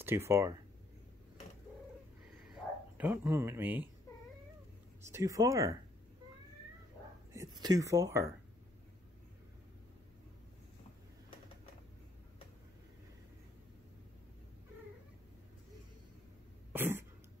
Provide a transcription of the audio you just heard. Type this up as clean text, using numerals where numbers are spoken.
Too far. Don't move at me. It's too far. It's too far.